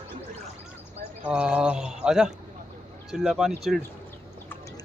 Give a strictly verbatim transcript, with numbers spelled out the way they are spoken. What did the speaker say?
आजा चिल्ला पानी चिल्ड।